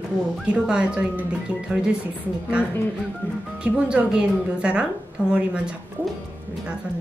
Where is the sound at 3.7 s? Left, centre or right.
Centre.